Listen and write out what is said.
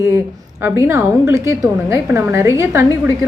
அப்படின்னு அவங்களுக்கே தோணுங்க. இப்போ நம்ம நிறைய தண்ணி குடிக்கிறோம்.